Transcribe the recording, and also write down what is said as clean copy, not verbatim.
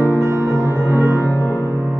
(no speech)